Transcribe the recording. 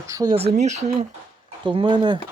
Якщо я замішую, то в мене